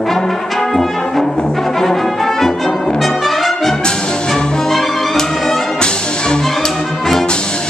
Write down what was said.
(no speech)